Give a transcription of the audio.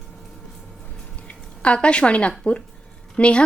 Akashvani Nagpur. Neha.